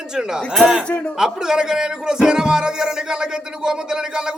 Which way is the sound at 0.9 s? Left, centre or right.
Left.